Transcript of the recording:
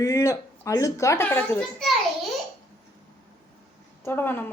அழுக்காட்ட கிடக்குது. தொட வேணாமா?